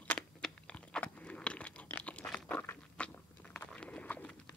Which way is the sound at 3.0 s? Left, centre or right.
Left.